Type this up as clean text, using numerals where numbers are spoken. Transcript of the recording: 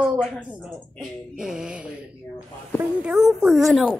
I can't sing that. Bend over. No.